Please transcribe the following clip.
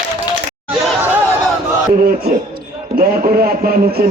রয়েছে, দয়া করে আপনারা নিচে।